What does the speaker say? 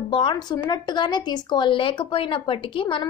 Bonds ఉన్నట్టుగానే తీసుకోవాలి, లేకపోయినప్పటికీ మనం.